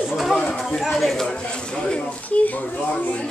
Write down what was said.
Most likely, I can't. Most likely.